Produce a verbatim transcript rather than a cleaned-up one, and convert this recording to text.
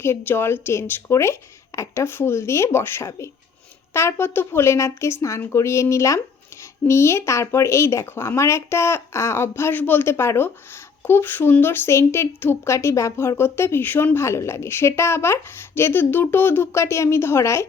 জল চেঞ্জ করে একটা ফুল দিয়ে বসাবে। তারপর তো ভোলেনাথকে স্নান করিয়ে নিলাম, নিয়ে তারপর এই দেখো আমার একটা অভ্যাস বলতে পারো, খুব সুন্দর সেন্টেড ধূপকাঠি ব্যবহার করতে ভীষণ ভালো লাগে। সেটা আবার যেহেতু দুটো ধূপকাঠি আমি ধরাই।